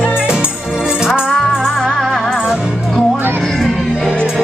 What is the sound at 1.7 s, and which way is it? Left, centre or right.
Music, centre.